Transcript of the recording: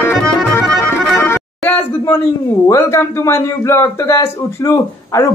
Guys, good morning, welcome to my new vlog. তো guys, উঠলো আৰু।